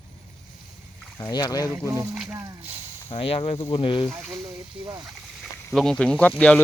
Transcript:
หายากแล้วทุกคนเลย หายากแล้วทุกคนเลย ลงถึงควับเดียวเลย